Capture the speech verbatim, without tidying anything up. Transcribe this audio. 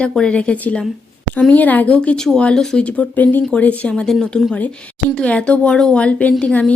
করে রেখেছিলাম। আমি এর আগেও কিছু ওয়াল ও সুইচবোর্ড পেন্টিং করেছি আমাদের নতুন ঘরে, কিন্তু এত বড় ওয়াল পেন্টিং আমি।